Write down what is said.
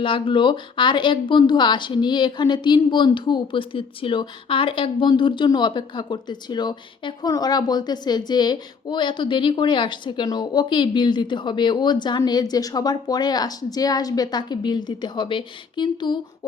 লাগলো। আর এক বন্ধু আসেনি। এখানে তিন বন্ধু উপস্থিত ছিল, আর এক বন্ধুর জন্য অপেক্ষা করতেছিল। এখন ওরা বলতেছে যে ও এত দেরি করে আসছে কেন, ওকেই বিল দিতে হবে। ও জানে যে সবার পরে যে আসবে তাকে বিল দিতে হবে, কিন্তু।